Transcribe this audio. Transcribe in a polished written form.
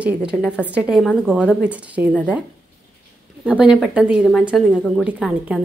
ചെയ്തിട്ടുണ്ട്. ഫസ്റ്റ് ടൈമാണ് ഗോതമ്പ് വെച്ചിട്ട് ചെയ്യുന്നത്. അപ്പോൾ ഞാൻ പെട്ടെന്ന് തീരുമാനിച്ചാൽ നിങ്ങൾക്കും കൂടി കാണിക്കാമെന്ന്.